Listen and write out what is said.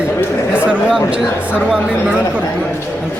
हे सर्व आमचे सर्व आम्ही मिळून करतो. आणि.